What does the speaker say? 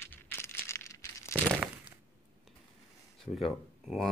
So we got 1,